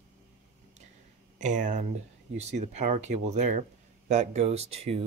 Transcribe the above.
And you see the power cable there. That goes to